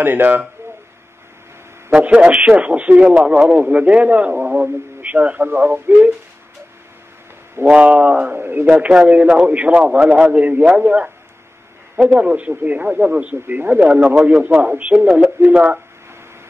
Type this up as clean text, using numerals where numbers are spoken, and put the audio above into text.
Na. الشيخ وصي الله معروف لدينا، وهو من المشايخ المعروفين، وإذا كان له إشراف على هذه الجامعة فدرسوا فيها، درسوا فيها، لأن الرجل صاحب سنة بما.